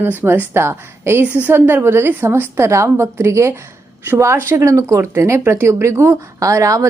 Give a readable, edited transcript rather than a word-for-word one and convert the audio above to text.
ಸ್ಮರಿಸ್ತಾ ಈ ಸುಸಂದರ್ಭದಲ್ಲಿ ಸಮಸ್ತ ರಾಮ ಭಕ್ತರಿಗೆ ಶುಭಾಶಯಗಳನ್ನು ಕೋರ್ತೇನೆ. ಪ್ರತಿಯೊಬ್ಬರಿಗೂ ಆ ರಾಮ.